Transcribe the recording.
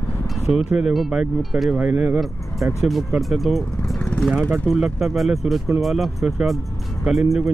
सोच के देखो, बाइक बुक करी भाई ने, अगर टैक्सी बुक करते तो यहाँ का टूल लगता है पहले सूरजकुंड वाला, फिर उसके बाद कलिंदी।